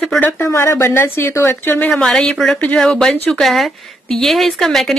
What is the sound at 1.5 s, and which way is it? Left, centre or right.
Speech, left.